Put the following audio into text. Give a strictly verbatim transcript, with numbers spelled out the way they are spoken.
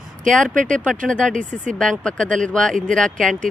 ಕೆಆರ್ಪೇಟೆ ಪಟ್ಟಣದ DCC bank ಪಕ್ಕದಲ್ಲಿರುವ Indira canteen.